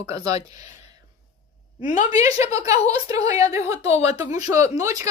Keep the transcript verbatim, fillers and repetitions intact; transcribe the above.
Показати. Ну, більше поки гострого я не готова, тому що ночка.